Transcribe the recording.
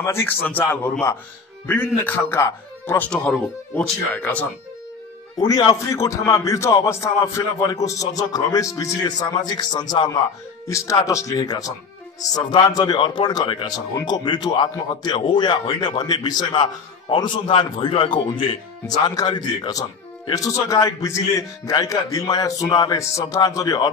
सामाजिक सञ्जालहरूमा विभिन्न खालका प्रश्नहरू उठिरहेका छन्। उनी आफ्नै कोठामा मृत अवस्थामा फेला परेको सर्जक रमेश विजीले सामाजिक सञ्जालमा स्ट्याटस लेखेका छन्, श्रद्धाञ्जली अर्पण गरेका छन्। उनको मृत्यु आत्महत्या हो या होइन भन्ने विषयमा अनुसन्धान भइरहेको उनले जानकारी दिएका छन्। यस्तो छ गायक विजीले गायिका दिलमाया सुनारले श्रद्धाञ्जली।